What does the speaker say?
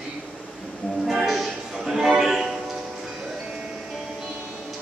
Fish.